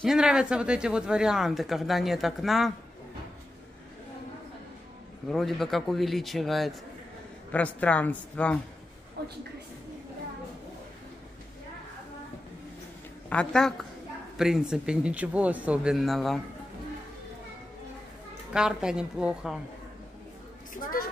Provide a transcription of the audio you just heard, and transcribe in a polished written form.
Мне нравятся вот эти вот варианты, когда нет окна. Вроде бы как увеличивает пространство. Очень красиво. А так, в принципе, ничего особенного. Карта неплохо.